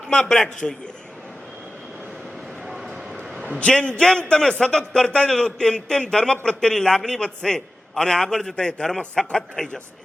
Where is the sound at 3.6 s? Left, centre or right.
Centre.